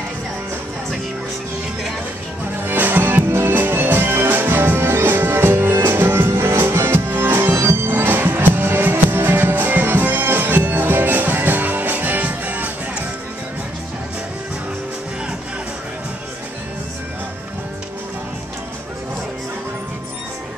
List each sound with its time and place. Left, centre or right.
2.6 s music: right
3.3 s music: right